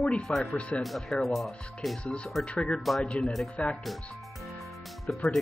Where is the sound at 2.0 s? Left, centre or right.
Centre.